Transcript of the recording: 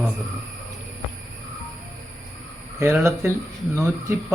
കേരളത്തിൽ 110.